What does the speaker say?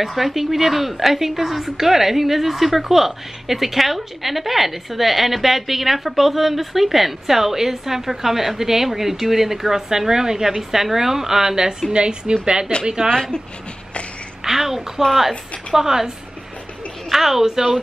But I think this is good. I think this is super cool. It's a couch and a bed. And a bed big enough for both of them to sleep in. So it is time for comment of the day. We're gonna do it in the girls' sunroom, in Gabby's sunroom, on this nice new bed that we got. Ow, claws, claws. Ow, Zoe.